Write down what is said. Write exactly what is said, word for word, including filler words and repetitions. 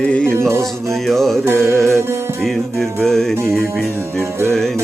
Nazlı yare, bildir beni, bildir beni.